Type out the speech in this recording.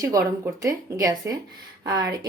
গরম করতে গ্যাসে। আর।